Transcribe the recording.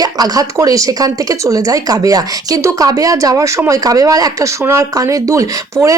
আঘাত করে সেখান থেকে চলে যায় কাবেয়া। কিন্তু কাবেয়া যাওয়ার সময় কাবেয়ার একটা সোনার কানের দুল পড়ে।